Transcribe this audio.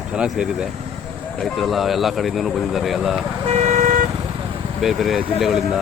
ಚೆನ್ನಾಗಿ ಸೇರಿದೆ. ರೈತರೆಲ್ಲ ಎಲ್ಲ ಕಡೆಯಿಂದನೂ ಬಂದಿದ್ದಾರೆ, ಎಲ್ಲ ಬೇರೆ ಬೇರೆ ಜಿಲ್ಲೆಗಳಿಂದ.